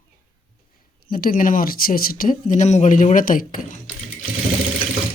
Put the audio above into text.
എന്നിട്ട് ഇങ്ങനെ മറിച്ച് വെച്ചിട്ട് ഇതിന്റെ മുകളിലൂടെ തയ്ക്കുക.